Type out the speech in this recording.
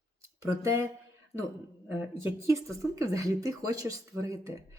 Про те, ну, які стосунки взагалі ти хочеш створити.